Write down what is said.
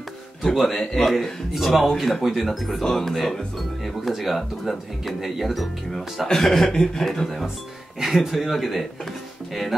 とこがね、一番大きなポイントになってくると思うので、僕たちが独断と偏見でやると決めました。ありがとうございます。というわけで、